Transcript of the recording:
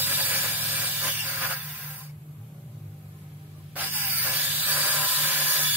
(no speech)